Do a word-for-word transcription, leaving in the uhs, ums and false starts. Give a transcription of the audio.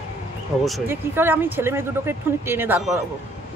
অবশ্যই। যে কী করে আমি ছেলে মেয়ে দুটোকে একটুখানি টেনে দাঁড় করাবো।